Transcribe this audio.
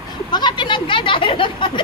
Baka tinanggal dahil.